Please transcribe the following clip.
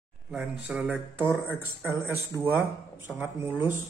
Line selector XLS2 sangat mulus.